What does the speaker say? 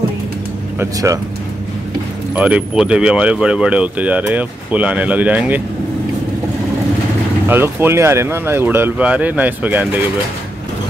अच्छा, और ये पौधे भी हमारे बड़े बड़े होते जा रहे हैं, अब फूल आने लग जाएंगे। अब लोग फूल नहीं आ रहे ना, ना उड़ल पे आ रहे ना इस पे गेंदे के पे।